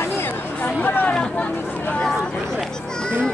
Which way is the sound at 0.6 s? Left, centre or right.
Left.